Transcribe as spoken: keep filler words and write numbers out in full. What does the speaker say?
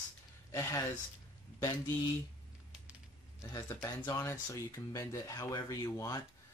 It has bendy, it has the bends on it, so you can bend it however you want.